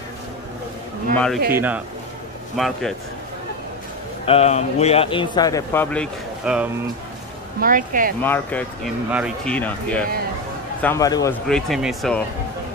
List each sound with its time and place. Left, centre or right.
1.1 s a man's voice: centre
4.3 s speech: left; by 6.7 s centre
7.6 s speech: right
8.2 s speech: centre
11.4 s speech: centre